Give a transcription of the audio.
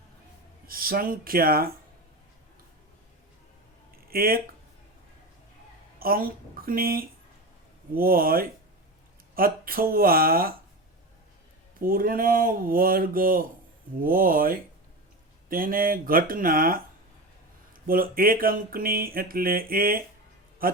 સંખ્યા એક અંકની હોય અથવા પૂર્ણ વર્ગ હોય તેને ઘટના. બોલો, એક અંકની એટલે એ.